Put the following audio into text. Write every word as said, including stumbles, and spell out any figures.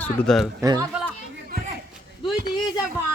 ছোটদার, হ্যাঁ। দুই।